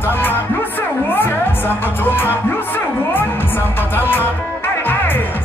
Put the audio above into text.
You say what? You say what? Hey, hey.